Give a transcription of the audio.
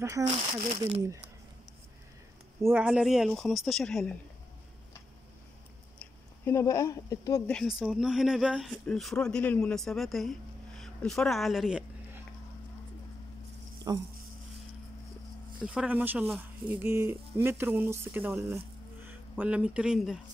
صراحة حاجات جميلة، وعلى ريال و15 هلل. هنا بقى التوك دي إحنا صورناها. هنا بقى الفروع دي للمناسبات اهي، الفرع على ريال اهو. الفرع ما شاء الله يجي متر ونص كده ولا مترين ده.